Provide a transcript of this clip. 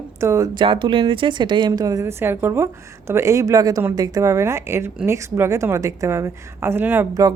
তো যা তুলে এনেছে সেটাই আমি তোমাদের সাথে শেয়ার করব। তবে এই ব্লগে তোমরা দেখতে পাবে না, এর নেক্সট ব্লগে তোমরা দেখতে পাবে। আসলে না ব্লগ।